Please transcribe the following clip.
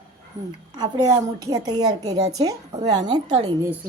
આપણે આ મુઠિયા તૈયાર કર્યા છે. હવે આને તળી લઈશું.